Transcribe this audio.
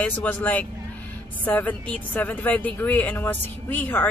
Was like 70 to 75 degree, and was we are